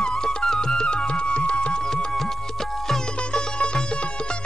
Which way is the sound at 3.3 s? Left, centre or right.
Left.